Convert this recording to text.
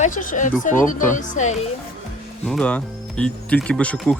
Бачиш, все від Духовка. одної серії. Ну да. І тільки би ще кухня.